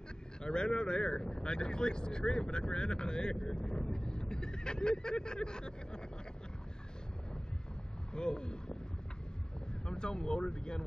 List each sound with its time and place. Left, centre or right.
0.4 s a sound: left
0.7 s speech: left
8.1 s speech: left
9.8 s speech: left